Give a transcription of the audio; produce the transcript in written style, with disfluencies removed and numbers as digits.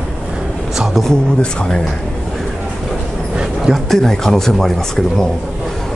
さあ、どこですかね。やってない可能性もありますけども。